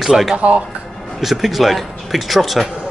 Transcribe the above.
Leg. The hock. It's a pig's leg. Pig's trotter.